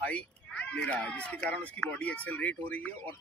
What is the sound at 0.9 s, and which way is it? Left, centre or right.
Speech, centre.